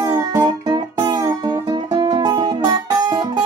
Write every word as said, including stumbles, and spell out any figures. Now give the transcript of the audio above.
(no speech)